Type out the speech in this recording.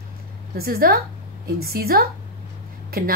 This is the incisor, canine.